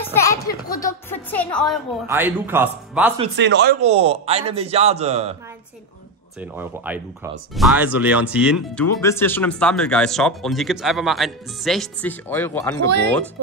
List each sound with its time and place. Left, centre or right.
0.0 s a sound: centre
0.7 s speech: centre
3.3 s speech: right
3.8 s a man's voice: centre
6.5 s speech: centre